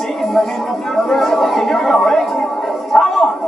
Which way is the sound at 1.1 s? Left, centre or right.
Centre.